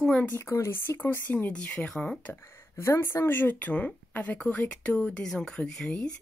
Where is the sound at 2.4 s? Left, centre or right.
Left; by 6.1 s centre.